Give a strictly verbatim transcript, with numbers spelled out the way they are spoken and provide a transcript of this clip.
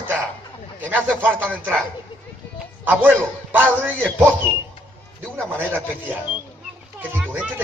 Que me hace falta de entrar. Abuelo, padre y esposo, de una manera especial. Que si tu gente te